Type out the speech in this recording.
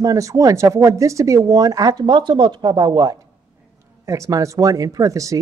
Minus 1. So if I want this to be a 1, I have to also multiply by what? X minus 1 in parentheses.